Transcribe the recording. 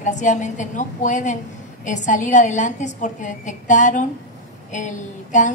Desgraciadamente no pueden salir adelante es porque detectaron el cáncer.